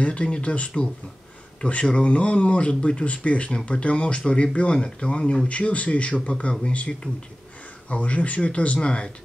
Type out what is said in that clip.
Это недоступно, то все равно он может быть успешным, потому что ребенок-то он не учился еще пока в институте, а уже все это знает.